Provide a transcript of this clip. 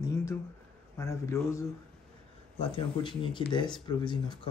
Lindo, maravilhoso. Lá tem uma cortininha que desce para o vizinho não ficar